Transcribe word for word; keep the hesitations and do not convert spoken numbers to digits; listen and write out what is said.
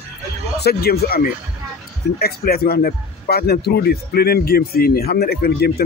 Such games su amee, suñ ex-players yi nga xam ne pass nañ through this, play neen games yi nii, xam nañ experience games.